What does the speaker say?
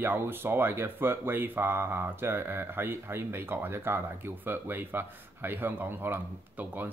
有所謂嘅 third wave 啊嚇，即係喺美國或者加拿大叫 third wave 啦，喺香港可能到嗰陣。